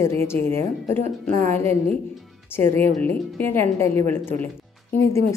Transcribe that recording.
ചെറിയ ജീരകം, ഒരു 4 അല്ലി ചെറിയ ഉള്ളി, പിന്നെ 2 അല്ലി വെളുത്തുള്ളി. ഇനി ഇത്.